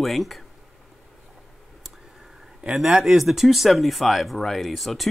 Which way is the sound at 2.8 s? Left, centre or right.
Centre.